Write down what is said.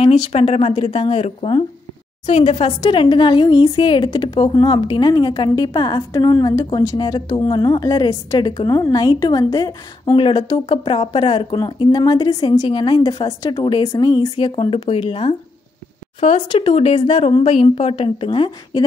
Manage பண்ணுற மாதிரி தாங்க இருக்கும். ஸோ இந்த ஃபஸ்ட்டு 2 நாளையும் ஈஸியாக எடுத்துகிட்டு போகணும் அப்படின்னா நீங்கள் கண்டிப்பாக ஆஃப்டர்நூன் வந்து கொஞ்ச நேரம் தூங்கணும், இல்லை ரெஸ்ட் எடுக்கணும். நைட்டு வந்து உங்களோட தூக்கம் ப்ராப்பராக இருக்கணும். இந்த மாதிரி செஞ்சிங்கன்னா இந்த ஃபஸ்ட்டு 2 டேஸுமே ஈஸியாக கொண்டு போயிடலாம். ஃபர்ஸ்ட்டு 2 டேஸ் தான் ரொம்ப இம்பார்ட்டண்ட்டுங்க. இதை.